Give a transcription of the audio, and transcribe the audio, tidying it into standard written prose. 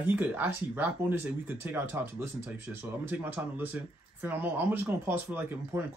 He could actually rap on this and we could take our time to listen type shit. So I'm gonna take my time to listen. Feel me? I'm just gonna pause for like an important.